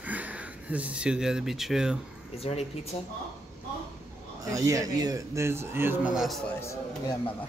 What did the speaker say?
This is too good to be true. Is there any pizza? Yeah, here's my last slice. Yeah, my last.